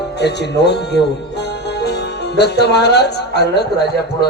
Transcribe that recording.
याची नोंद घेऊन दत्त महाराज अर्णक राजा पुढे.